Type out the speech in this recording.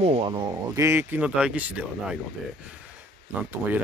もう現役の代議士ではないので、なんとも言えない。